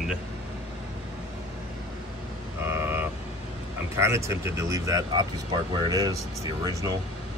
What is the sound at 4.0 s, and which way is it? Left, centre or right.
Speech, centre.